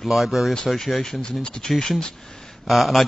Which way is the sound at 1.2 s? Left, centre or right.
Left.